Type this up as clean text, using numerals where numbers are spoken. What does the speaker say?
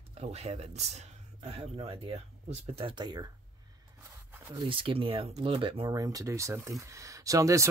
Oh, heavens. I have no idea. Let's put that there. At least give me a little bit more room to do something. So on this